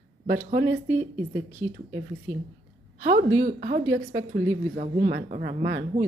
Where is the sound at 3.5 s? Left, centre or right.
Right.